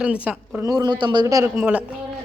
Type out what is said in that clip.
இருந்துச்சான். ஒரு 100 150 கிட்ட இருக்கும் போல்.